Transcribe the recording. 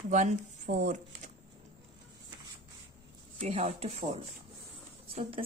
1/4 we have to fold. So the